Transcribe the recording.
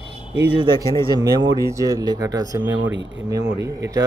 এই যে দেখেন, এই যে মেমোরি যে লেখাটা আছে, মেমোরি, এটা।